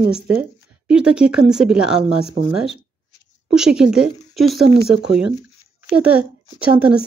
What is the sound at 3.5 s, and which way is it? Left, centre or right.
Speech, centre.